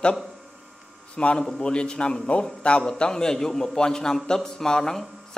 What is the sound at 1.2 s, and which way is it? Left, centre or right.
A man's voice, left.